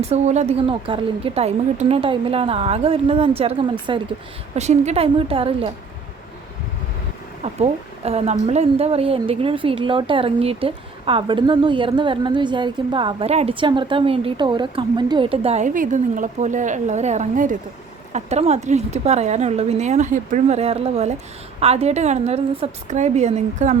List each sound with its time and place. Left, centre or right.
0.1 s a woman's voice: right
7.4 s a woman's voice: right